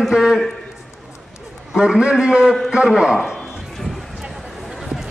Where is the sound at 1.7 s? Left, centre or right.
Centre.